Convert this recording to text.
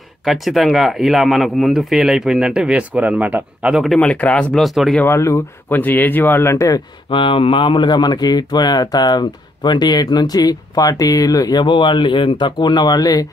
ఖచ్చితంగా ఇలా మనకు ముందు ఫెయిల్ అయిపోయిందంటే వేసుకోరు అనమాట. అదొకటి. మళ్ళీ క్రాస్ బ్లౌజ్ తొడిగే వాళ్ళు కొంచెం ఏజీ వాళ్ళు అంటే మామూలుగా మనకి 28 నుంచి 40 ఎబో వాళ్ళు తక్కువ ఉన్న వాళ్ళే.